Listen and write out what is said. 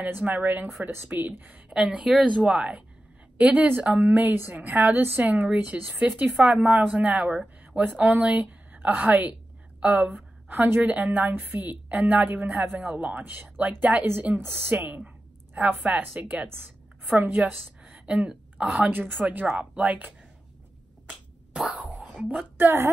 Is my rating for the speed. And here's why. It is amazing how this thing reaches 55 miles an hour with only a height of 109 feet and not even having a launch. Like, that is insane how fast it gets from just an 100-foot drop. Like, what the heck?